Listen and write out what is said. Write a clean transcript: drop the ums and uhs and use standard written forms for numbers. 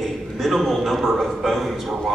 A minimal number of bones were